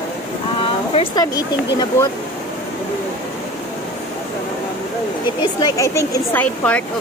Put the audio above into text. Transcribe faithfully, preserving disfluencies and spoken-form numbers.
Um, first time eating ginabot. It is like, I think, inside part of